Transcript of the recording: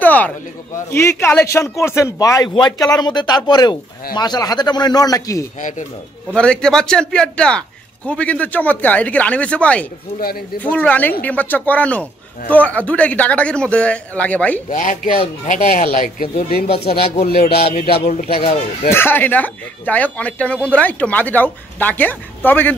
কি কালেকশন করছেন ভাই, হোয়াইট কালার মধ্যে, তারপরেও মাশাআল্লাহ হাতেটা মনে হয় নর নাকি? হ্যাঁ, এটা নর। ওনারা দেখতে পাচ্ছেন পিয়ারটা খুবই কিন্তু চমৎকার। এটা কি রানিং হয়েছে ভাই? ফুল রানিং, ডিম বাচ্চা করানো। তো দুইটা কি ডাকাডাকির মধ্যে লাগে ভাই? ডাকে ফাটায় হালাই, কিন্তু ডিম বাচ্চা না করলে ওটা আমি ডাবল টাকা। তাই না? যাই হোক, অনেক টাইমে বন্ধুরা একটু মাদিটাও ডাকে, তবে কিন্তু।